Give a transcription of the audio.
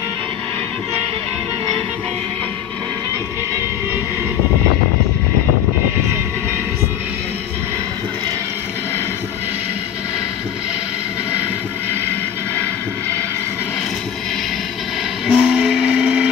(no speech)